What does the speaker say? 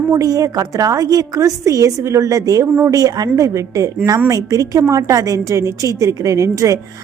நம்முடைய கர்த்தராகிய கிறிஸ்து இயேசுவிலுள்ள தேவனுடைய அன்பை விட்டு நம்மை பிரிக்க மாட்டாதென்று நிச்சயித்திருக்கிறேன் என்று.